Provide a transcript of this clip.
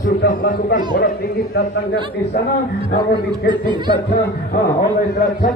Sudah melakukan bola tinggi datangnya di sana, namun diketing saja oleh Derajat.